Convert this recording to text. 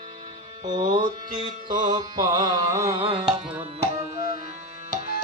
পতিত পাবন।